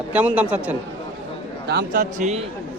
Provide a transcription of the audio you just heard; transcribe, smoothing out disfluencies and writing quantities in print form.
কেমন দাম চাচ্ছেন? দাম চাচ্ছি।